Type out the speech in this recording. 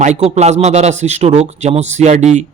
mycoplasma দ্বারা সৃষ্ট রোগ যেমন সিআরডি,